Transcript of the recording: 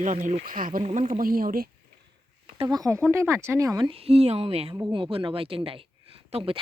ร่อนให้ลูกค้าเพิ่นมันก็บ่เหี่ยวเด้ แต่ว่าของคนไทบ้าน Channel มันเหี่ยวแหมบ่ฮู้ว่าเพิ่นเอาไว้จั่งใด ต้องไป